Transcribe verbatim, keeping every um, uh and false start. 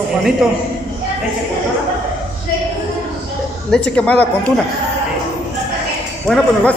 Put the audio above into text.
Juanito. Leche quemada con tuna. Bueno, pues nos va.